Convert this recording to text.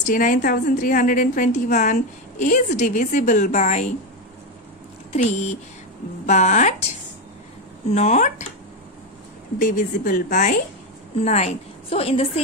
69,321 is divisible by 3 but not divisible by 9. So in the